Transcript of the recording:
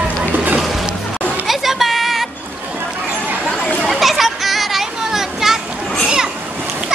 Sobat, nanti SMA Rai mau loncat. Ayo.